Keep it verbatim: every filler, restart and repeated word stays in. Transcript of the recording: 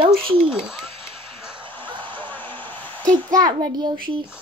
Yoshi! Take that, Red Yoshi.